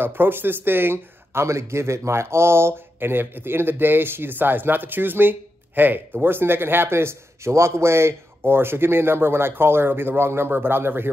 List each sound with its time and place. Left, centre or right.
0.0 s speech: right